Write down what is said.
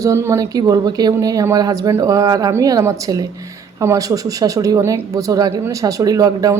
মানে কি বলবো, কেউ নেই, আমার হাজব্যান্ড আর আমি আর আমার ছেলে। আমার শ্বশুর শাশুড়ি অনেক বছর আগে, মানে শাশুড়ি লকডাউন।